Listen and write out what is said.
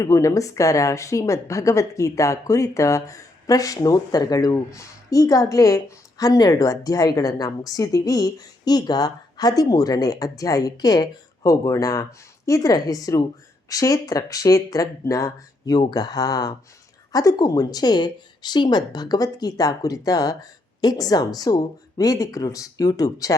ಎಲ್ರಿಗೂ ನಮಸ್ಕಾರ. ಶ್ರೀಮದ್ ಭಗವದ್ಗೀತಾ ಕುರಿತ ಪ್ರಶ್ನೋತ್ತರಗಳು. ಈಗಾಗಲೇ 12 ಅಧ್ಯಾಯಗಳನ್ನು ಮುಗಿಸಿದ್ದೀವಿ. ಈಗ 13ನೇ ಅಧ್ಯಾಯಕ್ಕೆ ಹೋಗೋಣ. ಇದರ ಹೆಸರು ಕ್ಷೇತ್ರ ಕ್ಷೇತ್ರಜ್ಞ ಯೋಗ. ಅದಕ್ಕೂ ಮುಂಚೆ ಶ್ರೀಮದ್ ಭಗವದ್ಗೀತಾ ಕುರಿತ exams Vedic roots YouTube channel.